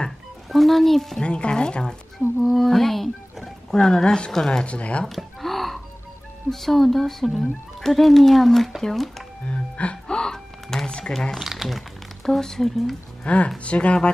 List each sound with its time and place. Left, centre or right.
0.5 s speech: centre
1.2 s speech: left
2.4 s speech: centre
3.7 s speech: centre
4.6 s speech: left
5.0 s a sound: centre
6.5 s speech: centre
9.5 s a sound: left
11.3 s speech: centre
12.3 s speech: centre
13.2 s speech: left